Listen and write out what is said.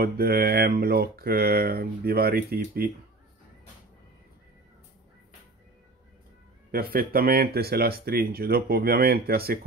M-lock di vari tipi. Perfettamente se la stringe. Dopo ovviamente a seconda